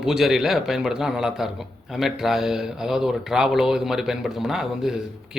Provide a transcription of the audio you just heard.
பூஜை அறையில் பயன்படுத்தினா நல்லா தான் இருக்கும். அதுமாதிரி அதாவது ஒரு ட்ராவலோ இது மாதிரி பயன்படுத்தினோம்னா அது வந்து.